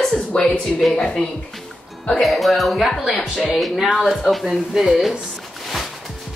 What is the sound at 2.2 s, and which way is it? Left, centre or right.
A woman's voice, centre.